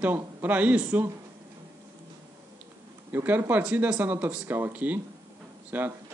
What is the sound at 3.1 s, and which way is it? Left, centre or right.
A man's voice, right.